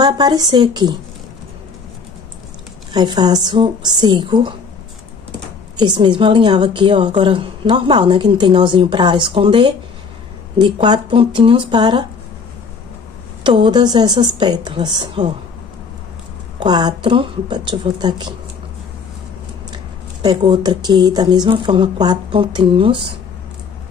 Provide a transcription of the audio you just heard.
Vai aparecer aqui. Aí faço, sigo esse mesmo alinhavo aqui, ó, agora normal, né? Que não tem nozinho pra esconder, de 4 pontinhos para todas essas pétalas, ó. 4, opa, deixa eu voltar aqui. Pego outra aqui, da mesma forma, 4 pontinhos.